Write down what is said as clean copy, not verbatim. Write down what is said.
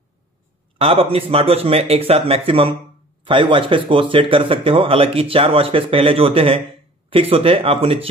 आप अपनी smart watch में एक साथ maximum 5 watch face को सेट कर सकते हो। हालांकि 4 वॉच फेस पहले जो होते हैं फिक्स होते हैं, आप उन्हें।